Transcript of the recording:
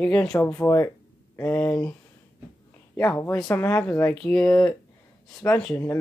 You get in trouble for it, and yeah, hopefully something happens, like you get suspension.